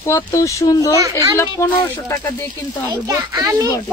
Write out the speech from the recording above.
কত সুন্দর, এগুলা 1500 টাকা দিয়ে কিনতে হবে, 32 বডি।